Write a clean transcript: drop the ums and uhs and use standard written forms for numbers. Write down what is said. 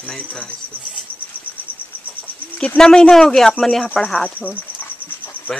नहीं था स्कूल। कितना महीना हो गया आप मन यहाँ पढ़ात हो?